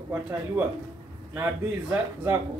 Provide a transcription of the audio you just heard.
Wataliwa na adui zako.